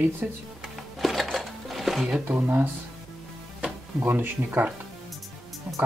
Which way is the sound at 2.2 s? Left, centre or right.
Right.